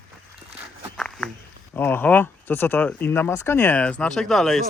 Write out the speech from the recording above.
Oho, to co to inna maska? Nie, znaczek dalej jest.